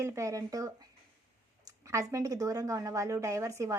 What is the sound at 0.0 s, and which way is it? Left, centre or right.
Speech, right.